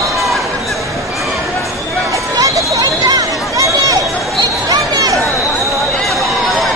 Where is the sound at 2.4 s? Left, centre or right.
Right.